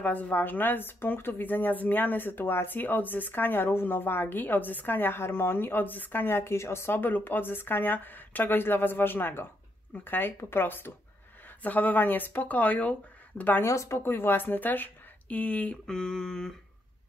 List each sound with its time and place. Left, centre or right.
0.0 s speech: left
7.0 s speech: left
13.7 s speech: left
13.9 s speech: left
15.9 s a sound: centre